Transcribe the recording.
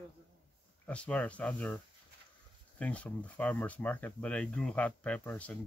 As far as other things from the farmer's market, but I grew hot peppers and